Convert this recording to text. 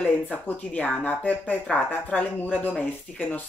Violenza quotidiana perpetrata tra le mura domestiche.